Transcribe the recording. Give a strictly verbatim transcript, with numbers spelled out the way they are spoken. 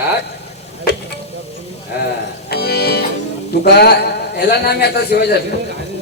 हा. तुका याला ना मी आता शिवाजी.